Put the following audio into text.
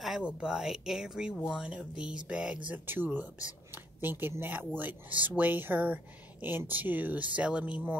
I will buy every one of these bags of tulips, thinking that would sway her into selling me more.